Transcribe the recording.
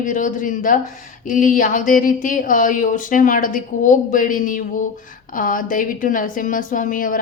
ಇರೋದ್ರಿಂದ ಇಲ್ಲಿ ಯಾವುದೇ ರೀತಿ ಯೋಚನೆ ಮಾಡೋದಕ್ಕೆ ಹೋಗಬೇಡಿ ನೀವು. ದಯವಿಟ್ಟು ನರಸಿಂಹಸ್ವಾಮಿಯವರ.